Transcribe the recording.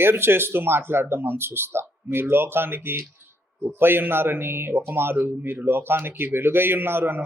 వేరు చేస్తూ మాట్లాడడం మనం చూస్తాం. మీరు లోకానికి ఉప్పై ఉన్నారని ఒకమారు, మీరు లోకానికి వెలుగై ఉన్నారు అని.